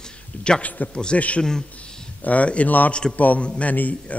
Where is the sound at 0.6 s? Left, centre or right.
Left.